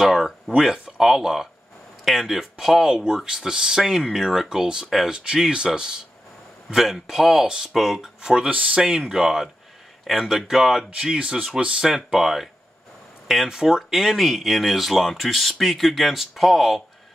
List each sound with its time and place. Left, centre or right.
0.0 s speech: centre
4.8 s speech: centre
5.1 s speech: centre
8.5 s speech: right
9.1 s speech: centre
11.1 s speech: centre
11.8 s speech: centre